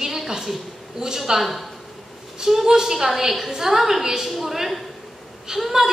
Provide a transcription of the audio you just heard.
1일까지 5주간 신고 시간에 그 사람을 위해 신고를 한마디.